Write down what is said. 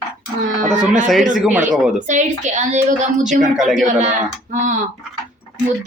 ಅದು ಸುಮ್ನೆ sides ಗೂ ಮಾಡ್ಕೋಬಹುದು. ಸೈಡ್ಸ್ಗೆ ಅಂದ್ರೆ ಇವಾಗ ಮುದ್ದೆ Chicken ಖಾಲಿ ಮಾಡ್ಕೊಳ್ತೀವಲ್ಲ. ಆಗಿರುತ್ತಲ್ಲ. ಮುದ್ದೆ.